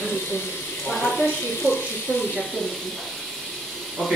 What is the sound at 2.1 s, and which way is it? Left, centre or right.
Speech, left.